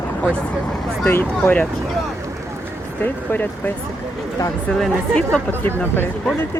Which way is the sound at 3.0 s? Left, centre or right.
Left.